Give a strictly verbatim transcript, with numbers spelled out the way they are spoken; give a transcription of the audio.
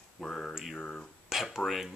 where you're peppering.